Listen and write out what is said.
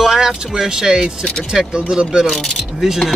So I have to wear shades to protect a little bit of vision.